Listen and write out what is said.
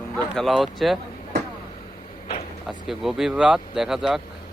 সুন্দর খেলা হচ্ছে আজকে গভীর রাত, দেখা যাক।